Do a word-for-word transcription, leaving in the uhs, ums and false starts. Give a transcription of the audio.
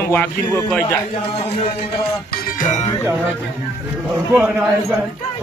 Wakin we koy da.